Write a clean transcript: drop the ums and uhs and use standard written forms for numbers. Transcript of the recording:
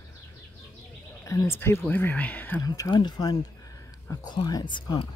And there's people everywhere, and I'm trying to find a quiet spot.